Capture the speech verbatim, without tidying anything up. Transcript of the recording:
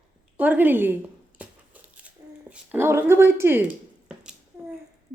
ഉറങ്ങണില്ലേ? എന്നാ ഉറങ്ങ പോയിട്ട്.